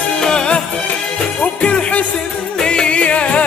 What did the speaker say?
وبكل حسن نية.